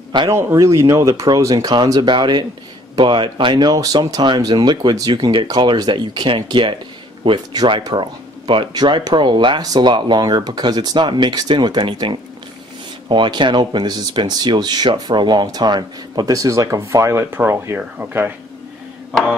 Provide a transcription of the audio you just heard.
I don't really know the pros and cons about it, but I know sometimes in liquids you can get colors that you can't get with dry pearl. But dry pearl lasts a lot longer because it's not mixed in with anything. Well, I can't open this, it's been sealed shut for a long time. But this is like a violet pearl here, okay?